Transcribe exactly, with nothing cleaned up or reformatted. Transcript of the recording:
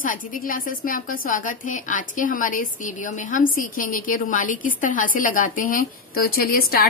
साजिदी classes में आपका स्वागत है। आज के हमारे इस वीडियो में हम सीखेंगे कि रुमाली किस तरह से लगाते हैं। तो चलिए स्टार्ट।